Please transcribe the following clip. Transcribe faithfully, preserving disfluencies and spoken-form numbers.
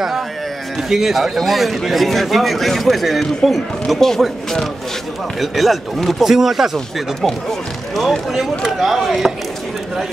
¿Y quién es? ¿Quién, quién, quién fue ese? Dupont. Dupont fue. El, el alto, un Dupont. Sí, un altazo. Sí, Dupont. No, pues ya hemos chocado. Eh.